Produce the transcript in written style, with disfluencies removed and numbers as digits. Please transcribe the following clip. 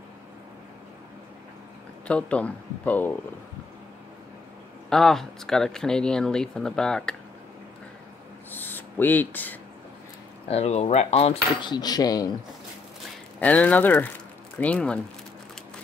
Totem pole. Ah, it's got a Canadian leaf in the back. Sweet. That'll go right onto the keychain. And another green one.